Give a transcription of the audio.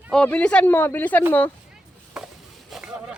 Oh, bilisan mo, bilisan mo.